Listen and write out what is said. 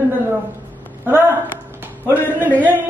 ഉണ്ടല്ലോ, അതാ ഓള് വരുന്നുണ്ട്.